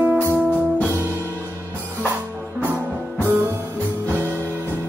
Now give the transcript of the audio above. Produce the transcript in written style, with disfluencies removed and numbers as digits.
(no speech)